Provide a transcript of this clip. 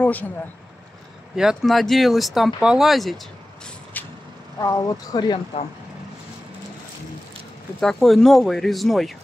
Мороженое. Я надеялась там полазить, а вот хрен там. И такой новый резной.